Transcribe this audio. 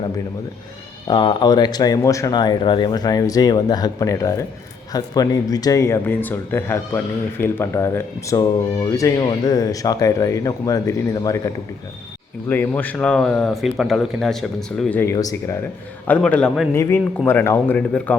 அப்படின்னும் போது அவர் ஆக்சுவலாக எமோஷனாக ஆகிடுறாரு. எமோஷன் ஆகி விஜயை வந்து ஹக் பண்ணிடுறாரு. ஹக் பண்ணி விஜய் அப்படின்னு சொல்லிட்டு ஹக் பண்ணி ஃபீல் பண்ணுறாரு. ஸோ விஜயும் வந்து ஷாக் ஆகிடுறாரு, என்ன குமரன் திடீர்னு இந்த மாதிரி கண்டுபிடிக்கிறார், இவ்வளோ எமோஷனலாக ஃபீல் பண்ணுற அளவுக்கு என்னாச்சு அப்படின்னு சொல்லி விஜய் யோசிக்கிறாரு. அது மட்டும் இல்லாமல் நிவின் குமரன் அவங்க ரெண்டு பேர்.